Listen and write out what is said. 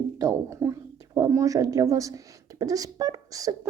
Довго. Типа, може, для вас, типа, десь пару секунд.